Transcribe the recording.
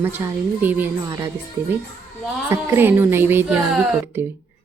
ಬ್ರಹ್ಮಚಾರಿಣಿ ದೇವಿಯನ್ನು ಆರಾಧಿಸ್ತೀವಿ. ಸಕ್ಕರೆಯನ್ನು ನೈವೇದ್ಯವಾಗಿ ಕೊಡ್ತೀವಿ.